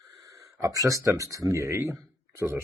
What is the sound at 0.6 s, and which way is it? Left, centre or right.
Speech, right.